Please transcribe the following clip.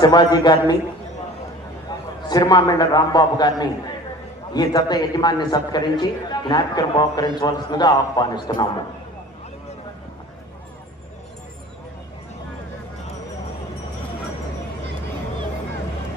శివాజీ గారిని, సిరిమామిళ్ళ రాంబాబు గారిని ఈ జత యజమాని సత్కరించి జ్ఞాపికను బహుకరించవలసిందిగా ఆహ్వానిస్తున్నాము.